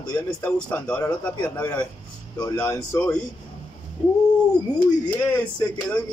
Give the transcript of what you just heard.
Ya me está gustando. Ahora la otra pierna, a ver, a ver. Lo lanzo y... Muy bien, se quedó en mi